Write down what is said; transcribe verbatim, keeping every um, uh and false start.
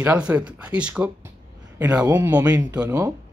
Alfred Hitchcock en algún momento, ¿no?